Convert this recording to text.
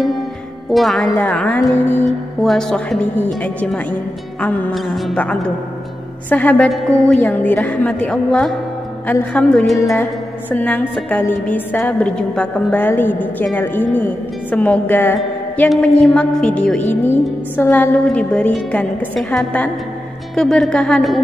Wa ala alihi wa sahbihi ajmain. Amma ba'du. Sahabatku yang dirahmati Allah, alhamdulillah senang sekali bisa berjumpa kembali di channel ini. Semoga yang menyimak video ini selalu diberikan kesehatan, keberkahan.